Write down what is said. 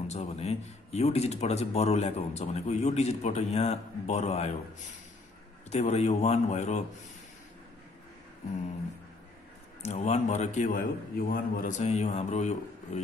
हुन्छ भने यो डिजिटबाट चाहिँ बरो ल्याएको हुन्छ भनेको यो डिजिटबाट यहाँ बरो आयो, त्यही भएर यो 1 भएर के भयो, यो 1 भएर चाहिँ यो हाम्रो यो।